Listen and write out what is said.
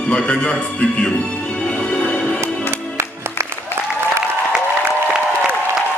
На конях в Пекин.